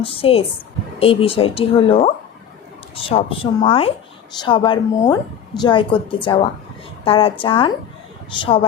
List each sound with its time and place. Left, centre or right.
0.0 s a woman's voice: left